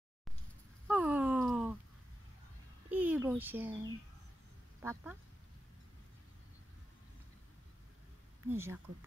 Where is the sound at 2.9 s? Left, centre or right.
Centre.